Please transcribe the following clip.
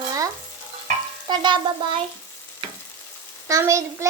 டாடா, பாய். நாம இது.